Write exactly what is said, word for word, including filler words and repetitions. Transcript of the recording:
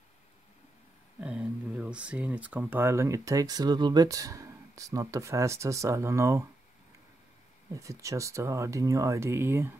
And we'll see it's compiling. It takes a little bit. It's not the fastest, I don't know if it's just the Arduino I D E.